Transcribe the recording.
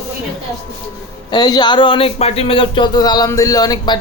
এই যে আরো অনেক পার্টি মেকআপ চলতেছে, আলহামদুলিল্লাহ অনেক পার্টি।